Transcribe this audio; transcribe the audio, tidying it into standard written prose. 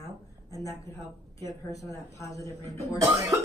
And that could help give her some of that positive reinforcement.